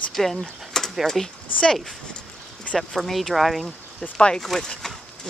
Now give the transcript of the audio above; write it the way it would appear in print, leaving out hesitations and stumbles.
It's been very safe, except for me driving this bike with